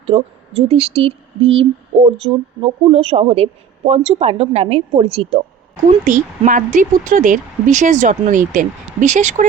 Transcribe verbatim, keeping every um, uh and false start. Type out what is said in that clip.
যুধিষ্ঠির, ভীম, অর্জুন, নকুল ও সহদেব পঞ্চপাণ্ডব নামে পরিচিত। কুন্তী মাদ্রীপুত্রদের বিশেষ যত্ন নিতেন, বিশেষ করে।